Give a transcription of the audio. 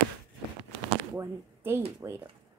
One day later.